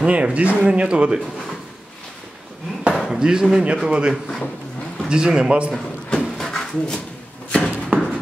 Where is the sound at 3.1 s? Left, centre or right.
Centre.